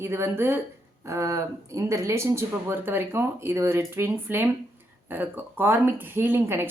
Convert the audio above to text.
இது வந்து இந்த ரிலேஷன்ஷிப்பை பொறுத்த வரைக்கும் இது ஒரு twin flame karmic healing connection.